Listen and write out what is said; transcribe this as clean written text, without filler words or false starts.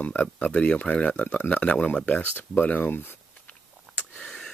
a video, probably not one of my best, but.